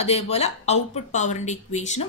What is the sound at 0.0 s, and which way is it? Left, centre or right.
A woman's voice, centre.